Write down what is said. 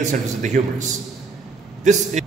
Surface of the humerus. This